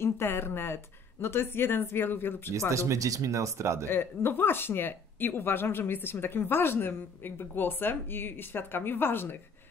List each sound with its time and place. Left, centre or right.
0.0 s speech: left
2.7 s speech: right
3.9 s speech: left